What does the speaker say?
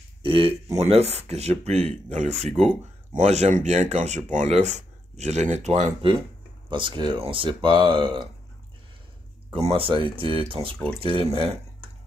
Et mon œuf que j'ai pris dans le frigo, moi j'aime bien quand je prends l'œuf, je le nettoie un peu parce qu'on ne sait pas comment ça a été transporté, mais.